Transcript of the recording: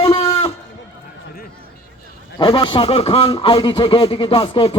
এবং সাগর খান আইডি থেকে এটি কিন্তু আজকে।